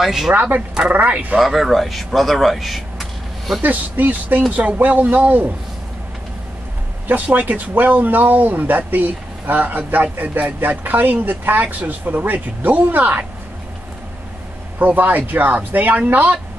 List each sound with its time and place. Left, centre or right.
0.0 s speech: centre
0.3 s speech: right
1.4 s speech: centre
3.6 s speech: right
7.1 s speech: right
11.6 s speech: right
12.0 s speech: right
14.8 s speech: right